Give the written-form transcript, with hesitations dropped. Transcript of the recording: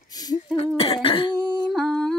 Tu ni ma.